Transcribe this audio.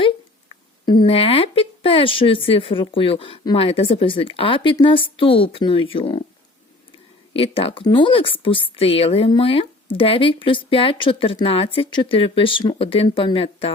Не під першою циферкою маєте записувати, а під наступною. І так, нулик спустили ми. 9 плюс 5 – 14, 4 пишемо, 1 пам'ятаємо.